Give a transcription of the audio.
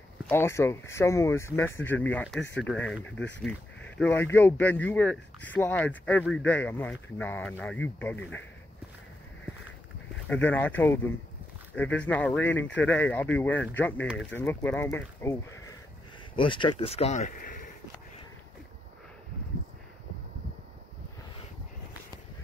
Also, someone was messaging me on Instagram this week. They're like, yo, Ben, you wear slides every day. I'm like, nah, you bugging. And then I told them, if it's not raining today, I'll be wearing Jumpmans. And look what I'm wearing. Oh, let's check the sky.